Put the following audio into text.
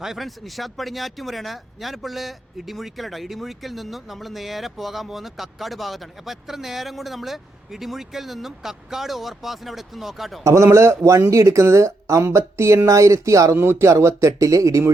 Hi friends, Nishad പടിഞ്ഞാറ്റുമുറയാണ്. ഞാനിപ്പോൾ ഇടിമുഴിക്കലുണ്ടോ. ഇടിമുഴിക്കൽ നിന്നും നമ്മൾ നേരെ പോകാൻ പോകുന്നത് കക്കാട് ഭാഗത്താണ്. അപ്പോൾ എത്ര നേരം കൊണ്ട് നമ്മൾ ഇടിമുഴിക്കൽ നിന്നും കക്കാട് ഓവർപാസിന് അവിടെ എത്തും നോക്കാട്ടോ. അപ്പോൾ നമ്മൾ വണ്ടി എടുക്കുന്നത് 58,668 ഇടിമുഴിക്കൽ.